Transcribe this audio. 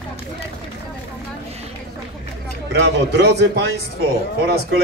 Brawo, drodzy Państwo, po raz kolejny.